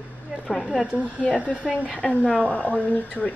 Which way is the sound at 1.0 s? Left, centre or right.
Right.